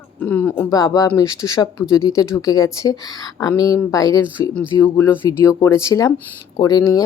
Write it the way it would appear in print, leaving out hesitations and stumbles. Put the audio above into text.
বাবা মিষ্টু সব পুজো দিতে ঢুকে গেছে। আমি বাইরের ভিউগুলো ভিডিও করেছিলাম, করে নিয়ে।